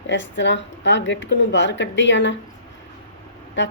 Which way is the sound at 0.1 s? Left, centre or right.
Left.